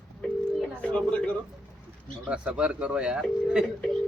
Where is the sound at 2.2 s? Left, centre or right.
Centre.